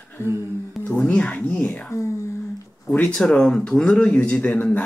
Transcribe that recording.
돈이 아니에요. 우리처럼 돈으로 유지되는